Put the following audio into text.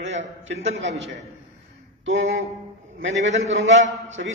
चिंतन का विषय है। तो मैं निवेदन करूंगा सभी।